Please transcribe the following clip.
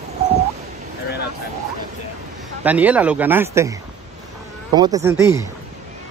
I ran out of time. Daniela, lo ganaste. ¿Cómo te sentí?